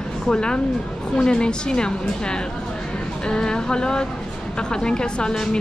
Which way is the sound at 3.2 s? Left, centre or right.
Centre.